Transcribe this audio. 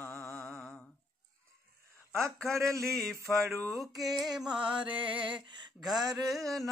अखड़ली फड़ू के मारे घर।